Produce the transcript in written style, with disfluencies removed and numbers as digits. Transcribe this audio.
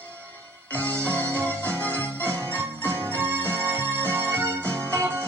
(no speech)